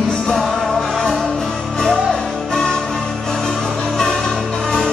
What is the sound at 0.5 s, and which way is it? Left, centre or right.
Music, centre.